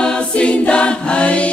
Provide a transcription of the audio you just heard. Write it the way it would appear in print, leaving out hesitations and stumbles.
Sind daheim.